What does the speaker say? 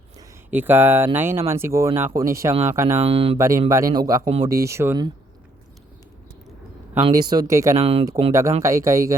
Ika 9 naman siguro nako ni siya nga kanang balhin-balhin og accommodation. Ang lisod kay kanang kung daghan kay.